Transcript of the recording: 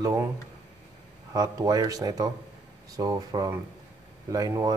Hot wires na ito. So from line 1.